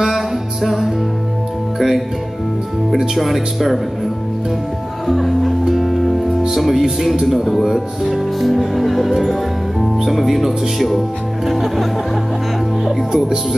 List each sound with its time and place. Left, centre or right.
0.1 s music: centre
3.2 s speech: centre
5.0 s music: centre
6.5 s speech: centre
7.6 s music: centre
8.1 s speech: centre